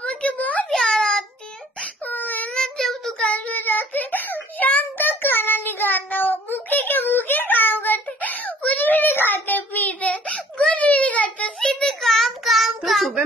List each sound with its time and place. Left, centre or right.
0.0 s a sound: left
0.8 s child singing: centre
2.0 s a sound: left
2.5 s child singing: centre
3.3 s child singing: left
3.5 s whimper: left
4.9 s child singing: left
10.1 s a sound: left
11.6 s child singing: centre